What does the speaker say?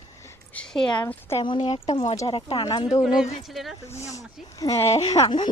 সে তেমনই একটা মজার একটা আনন্দ অনুভব, হ্যাঁ, আনন্দ।